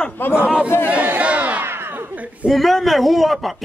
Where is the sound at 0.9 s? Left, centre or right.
Right.